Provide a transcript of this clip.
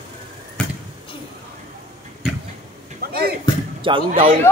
Trận đầu.